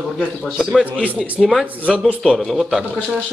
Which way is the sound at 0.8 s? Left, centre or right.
Centre.